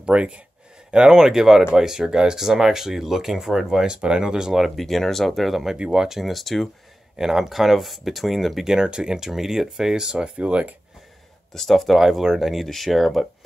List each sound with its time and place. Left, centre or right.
0.0 s speech: right; by 3.8 s centre
3.8 s speech: right
4.6 s speech: centre
5.8 s speech: centre
7.2 s speech: centre
8.6 s speech: centre
10.3 s speech: right
11.5 s speech: centre
12.0 s speech: centre